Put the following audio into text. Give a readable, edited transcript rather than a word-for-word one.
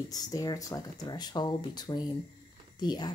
Stair, it's like a threshold between the